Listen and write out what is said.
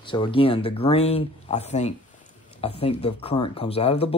So again, the green, I think the current comes out of the